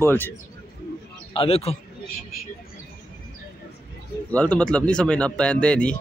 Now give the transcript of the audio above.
چ۔ آ ویکھو، غلط مطلب نہیں سمجھنا، پیندے نہیں۔